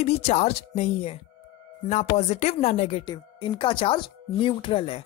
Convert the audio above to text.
भी चार्ज नहीं है, ना पॉजिटिव ना नेगेटिव, इनका चार्ज न्यूट्रल है।